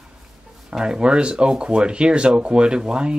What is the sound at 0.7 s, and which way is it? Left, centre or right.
Speech, right.